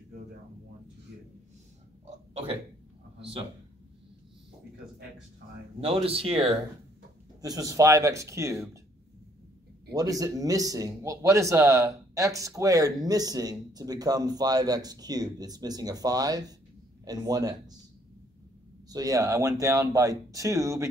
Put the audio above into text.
To go down 1 to get Okay, 100. So because x times. Notice here, this was 5x cubed. What is it missing? What is a x squared missing to become 5x cubed? It's missing a 5 and 1x. So yeah, I went down by 2.